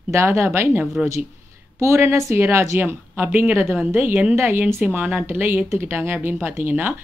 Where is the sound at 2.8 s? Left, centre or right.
Right.